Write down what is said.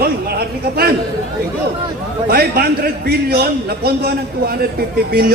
Oy, Maharlika Fund. Thank you. 500 billion, napondohan ng 250 billion.